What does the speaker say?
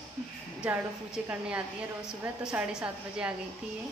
झाड़ू पोछे करने आती है रोज़ सुबह, तो 7:30 बजे आ गई थी ये।